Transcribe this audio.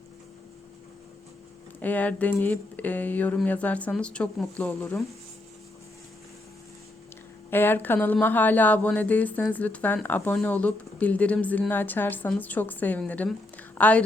Eğer deneyip yorum yazarsanız çok mutlu olurum. Eğer kanalıma hala abone değilseniz lütfen abone olup bildirim zilini açarsanız çok sevinirim. Ayrıca